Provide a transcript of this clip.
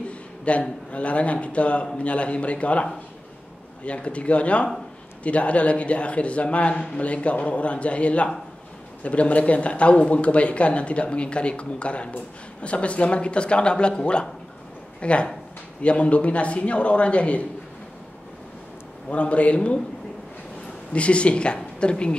Dan larangan kita menyalahi mereka lah. Yang ketiganya, tidak ada lagi di akhir zaman melainkan orang-orang jahil lah. Daripada mereka yang tak tahu pun kebaikan dan tidak mengingkari kemungkaran pun. Sampai zaman kita sekarang dah berlaku lah. Kan? Yang mendominasinya orang-orang jahil. Orang berilmu disisihkan, terpinggir.